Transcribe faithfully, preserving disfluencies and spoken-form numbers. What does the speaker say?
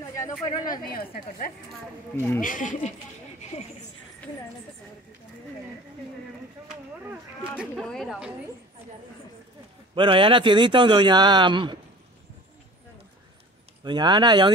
Ya no fueron los míos, ¿te acordás? Mm. Bueno, allá en la tiendita donde doña, doña Ana, allá donde